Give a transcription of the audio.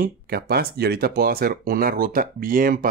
Capaz, y ahorita puedo hacer una ruta bien.